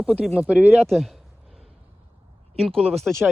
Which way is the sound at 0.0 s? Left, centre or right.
Centre.